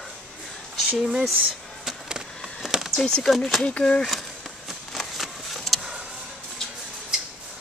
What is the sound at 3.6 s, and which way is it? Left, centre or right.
Speech, left.